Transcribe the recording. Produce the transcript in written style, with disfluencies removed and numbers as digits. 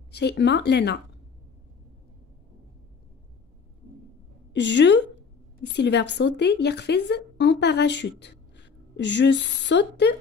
شيء ما لنا. Je, ici le verbe sauter, يقفز, en parachute. Je saute.